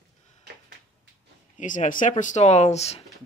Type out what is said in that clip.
Used to have separate stalls.